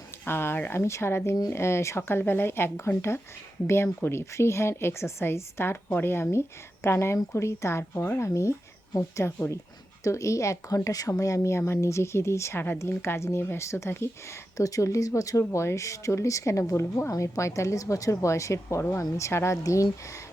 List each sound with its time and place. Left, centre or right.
0.3 s speech: left
4.0 s speech: left
13.0 s speech: left
14.5 s speech: left